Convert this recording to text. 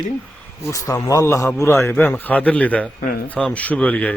Ustam vallahi burayı ben Kadirli'de tam şu bölgeyi.